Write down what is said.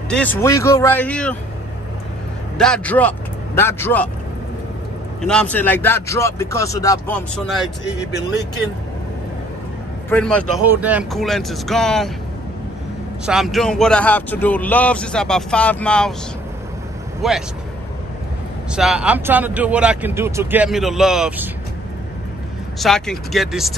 This wiggle right here, that dropped. You know what I'm saying? Like that dropped because of that bump. So now it been leaking. Pretty much the whole damn coolant is gone. So I'm doing what I have to do. Love's is about 5 miles west. So I'm trying to do what I can do to get me to Love's so I can get this.